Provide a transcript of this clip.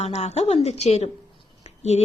தானாக வந்து சேரும்.